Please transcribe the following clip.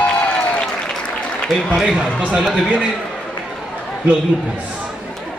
En parejas, más adelante vienen los grupos.